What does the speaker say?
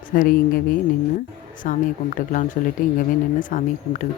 சரி, இங்கவே நின்று சாமியை கும்பிட்டுக்கலாம்னு சொல்லிட்டு இங்கவே நின்று சாமியை கும்பிட்டுக்கிட்டு.